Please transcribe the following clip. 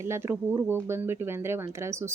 ಎಲ್ಲಾದರೂ ಊರಿಗೆ ಹೋಗಿ ಬಂದುಬಿಟ್ವಿ ಅಂದರೆ ಒಂಥರ.